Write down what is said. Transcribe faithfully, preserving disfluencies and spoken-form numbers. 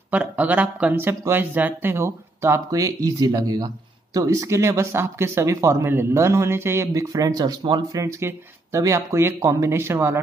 पर अगर आप कंसेप्ट वाइज जाते हो तो आपको ये ईजी लगेगा। तो इसके लिए बस आपके सभी फॉर्मूले लर्न होने चाहिए बिग फ्रेंड्स और स्मॉल फ्रेंड्स के, तभी आपको ये कॉम्बिनेशन वाला।